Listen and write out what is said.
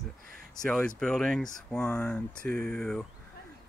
See all these buildings? 1, 2,